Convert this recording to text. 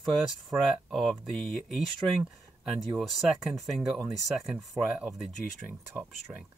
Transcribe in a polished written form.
First fret of the E string and your second finger on the second fret of the G string, top string.